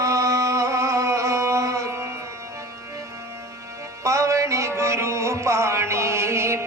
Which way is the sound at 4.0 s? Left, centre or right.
Right.